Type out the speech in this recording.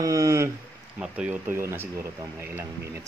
Matuyo-tuyo na siguro to, mga ilang minutes.